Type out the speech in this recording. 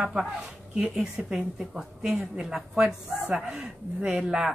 Que ese Pentecostés de la fuerza, de la